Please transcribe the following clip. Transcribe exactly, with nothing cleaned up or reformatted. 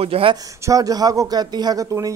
जो है शाहजहां को कहती है कि तूने।